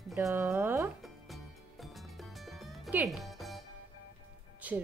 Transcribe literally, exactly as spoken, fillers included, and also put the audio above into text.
D, kid.